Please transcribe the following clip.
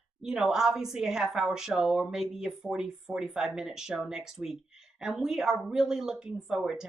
You know, obviously a half hour show or maybe a 40, 45-minute show next week. And we are really looking forward to